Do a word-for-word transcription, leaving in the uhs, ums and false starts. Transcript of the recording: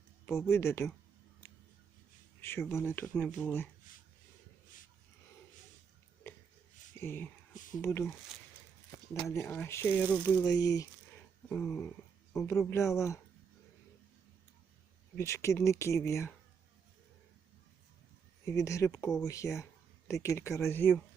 повидалю, щоб вони тут не були. І буду далі. А ще я робила їй, обробляла від шкідників я і від грибкових я декілька разів.